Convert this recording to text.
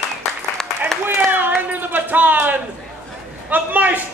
And we are under the baton of Maestro.